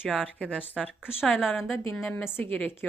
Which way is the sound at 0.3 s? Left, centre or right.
Centre.